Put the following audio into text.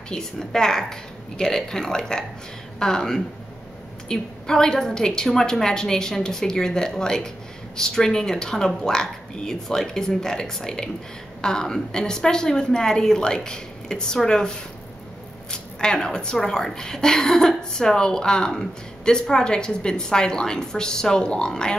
Piece in the back, you get it kind of like that. It probably doesn't take too much imagination to figure that like stringing a ton of black beads like isn't that exciting. And especially with Maddie, like it's sort of, I don't know, it's sort of hard. So this project has been sidelined for so long. I